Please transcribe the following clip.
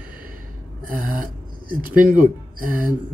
It's been good, and